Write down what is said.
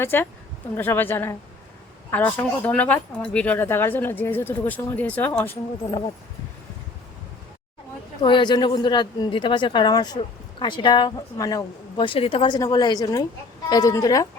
হয়েছে তোমরা সবাই জানায়। আর অসংখ্য ধন্যবাদ আমার ভিডিওটা দেখার জন্য, যে যতটুকু সময় দিয়েছো অসংখ্য ধন্যবাদ। তো এই জন্য বন্ধুরা দিতে পারছে, কারণ আমার কাশিটা মানে বসে দিতে পারছে না বলে এই জন্যই এতদিন ধরে।